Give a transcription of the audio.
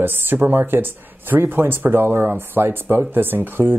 US supermarkets, 3 points per dollar on flights booked. This includes